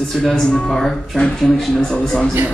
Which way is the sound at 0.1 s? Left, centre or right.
Centre.